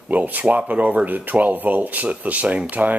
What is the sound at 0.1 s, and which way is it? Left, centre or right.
Speech, right.